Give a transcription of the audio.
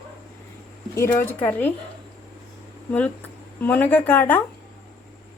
ఈరోజు కర్రీ మునగకాడ.